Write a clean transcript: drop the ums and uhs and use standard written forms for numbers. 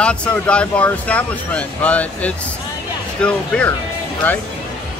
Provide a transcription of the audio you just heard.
Not so dive bar establishment, but it's still beer, right?